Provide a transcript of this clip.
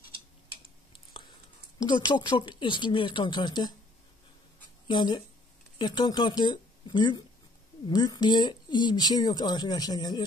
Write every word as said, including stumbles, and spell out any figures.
Bu da çok çok eski bir ekran kartı. Yani ekran kartı büyük büyük diye iyi bir şey yok arkadaşlar. Yani.